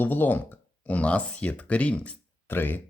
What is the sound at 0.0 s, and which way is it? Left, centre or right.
Speech, left.